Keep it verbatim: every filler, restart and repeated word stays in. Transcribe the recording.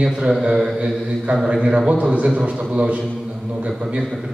Метра э, э, камера не работала из-за этого, что было очень много помех, например.